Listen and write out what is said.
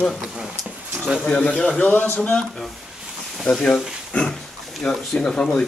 Með því að gera hljóð aðeins á meðan. Með því að sýna fram á því.